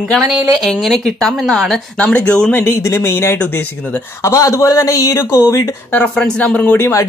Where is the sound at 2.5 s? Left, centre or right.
Left.